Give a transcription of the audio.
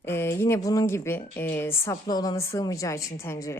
Yine bunun gibi saplı olanı sığmayacağı için tencere.